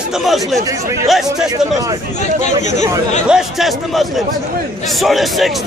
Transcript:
The Muslims. Let's test the Muslims. Let's test the Muslims. Surah 6.